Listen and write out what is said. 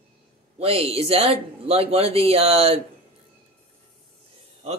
Wait, is that like one of the,